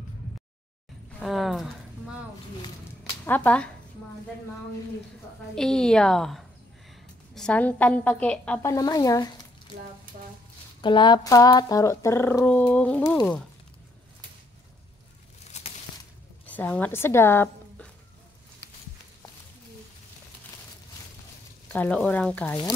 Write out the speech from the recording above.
Ah. Apa? Iya. Santan pakai apa namanya? Kelapa. Kelapa, taruh terung, Bu. Sangat sedap. Kalau orang kaya.